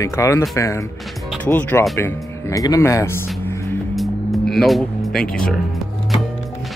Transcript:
Caught in the fan, tools dropping, making a mess. No, thank you, sir.